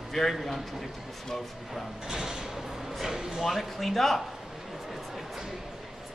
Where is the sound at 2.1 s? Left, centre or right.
Centre.